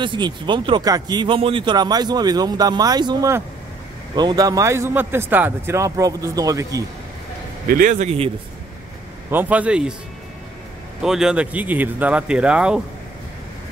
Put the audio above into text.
É o seguinte, vamos trocar aqui e vamos monitorar mais uma vez. Vamos dar mais uma testada, tirar uma prova dos 9 aqui. Beleza, guerreiros? Vamos fazer isso. Tô olhando aqui, guerreiros, na lateral.